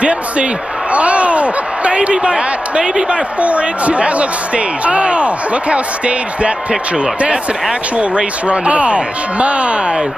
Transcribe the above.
Dempsey. Oh, maybe by 4 inches. That looks staged. Oh. Mike. Look how staged that picture looks. That's an actual race run to the finish. My.